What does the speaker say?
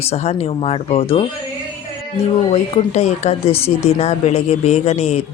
ಸಹ ನೀವು ಮಾಡ್ಬೋದು. ನೀವು ವೈಕುಂಠ ಏಕಾದಶಿ ದಿನ ಬೆಳಗ್ಗೆ ಬೇಗನೆ ಎದ್ದು.